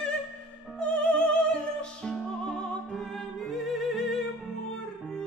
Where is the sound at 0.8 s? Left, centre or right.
Left.